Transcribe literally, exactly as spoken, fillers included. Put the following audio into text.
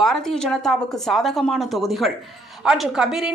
பாரதிய ஜனதாவுக்கு சாதகமான தொகுதிகள். அன்று கபீரின்.